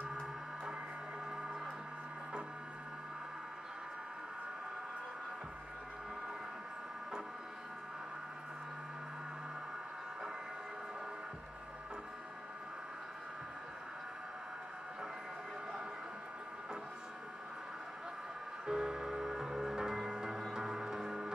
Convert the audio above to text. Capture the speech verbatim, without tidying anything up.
(no speech)